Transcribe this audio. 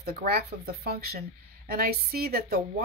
The graph of the function, and I see that the